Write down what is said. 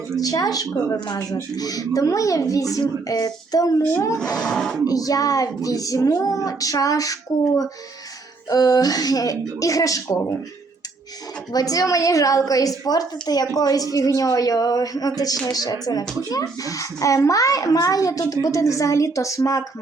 Чашку вимазати. Тому я візьму чашку іграшкову. Бо цю мені жалко іспортити якоюсь фігньою. Ну, точніше, це не фігня. Має тут бути взагалі-то смак.